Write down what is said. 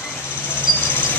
(no speech)